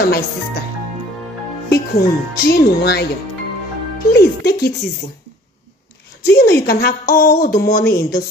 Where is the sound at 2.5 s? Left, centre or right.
Left.